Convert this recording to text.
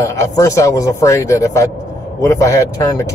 At first I was afraid that what if I had turned the